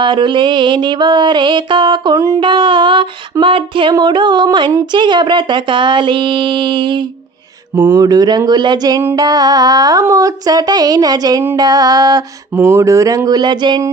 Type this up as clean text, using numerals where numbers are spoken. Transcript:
వారు లేని వారే కాకుండా మధ్యముడు మంచిగా బ్రతకాలి. మూడు రంగుల జెండా ముచ్చటైన జెండా, మూడు రంగుల జెండా.